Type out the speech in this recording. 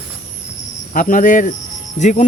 আপনাদের যে কোনো।